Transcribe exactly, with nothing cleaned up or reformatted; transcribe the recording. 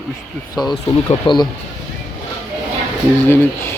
Üstü sağı solu kapalı. Hijyenik.